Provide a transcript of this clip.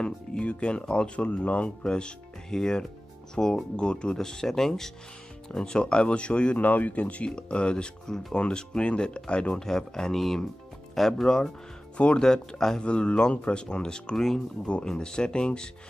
You can also long press here for go to the settings. And so I will show you now. You can see on the screen that I don't have any AppDrawer. For that, I will long press on the screen, go in the settings.